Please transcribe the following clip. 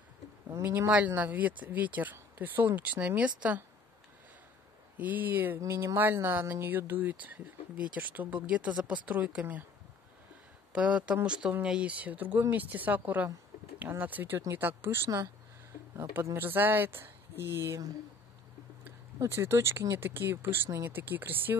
Минимально ветер, то есть солнечное место, и минимально на нее дует ветер, чтобы где-то за постройками. Потому что у меня есть в другом месте сакура, она цветет не так пышно, подмерзает, и цветочки не такие пышные, не такие красивые.